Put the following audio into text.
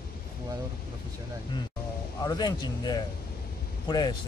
Jugador profesional. アルゼンチンでプレーして。